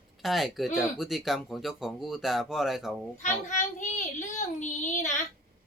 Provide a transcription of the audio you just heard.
ใช่เกิดจากพฤติกรรมของเจ้าของตุ๊กตาเพราะอะไรเขา ทั้งที่เรื่องนี้นะ